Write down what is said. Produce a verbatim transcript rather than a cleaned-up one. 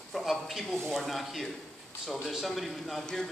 Of people who are not here. So if there's somebody who's not here,